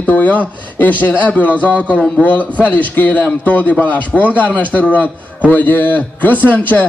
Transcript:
És én ebből az alkalomból fel is kérem Toldi Balázs polgármester urat, hogy köszöntse.